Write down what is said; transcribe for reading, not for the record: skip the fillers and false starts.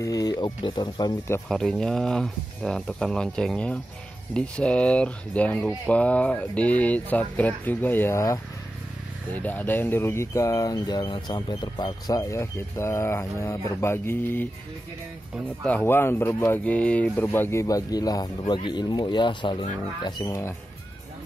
Updatean kami tiap harinya dan tekan loncengnya, di share, jangan lupa di subscribe juga ya. Tidak ada yang dirugikan, jangan sampai terpaksa ya. Kita hanya berbagi pengetahuan, berbagi ilmu ya, saling kasih.